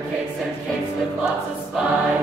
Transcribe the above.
Cakes and cakes with lots of spice.